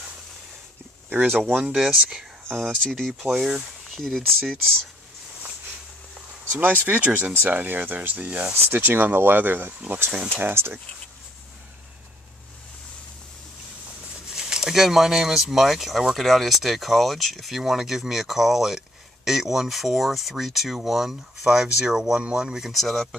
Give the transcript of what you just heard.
There is a one-disc CD player, heated seats. Some nice features inside here. There's the stitching on the leather that looks fantastic. Again, my name is Mike. I work at Audi State College. If you want to give me a call at 814-321-5011, we can set up a